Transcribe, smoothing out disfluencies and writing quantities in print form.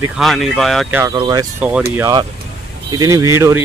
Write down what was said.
दिखा नहीं पाया, क्या करूँ गाइस, सॉरी यार, इतनी भीड़ हो रही।